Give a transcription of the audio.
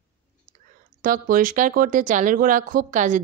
ত্বক পরিষ্কার করতে চালের গুঁড়া খুব কাজে।